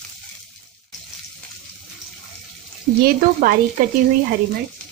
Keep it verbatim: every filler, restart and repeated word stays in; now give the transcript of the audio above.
ये दो बारीक कटी हुई हरी मिर्च।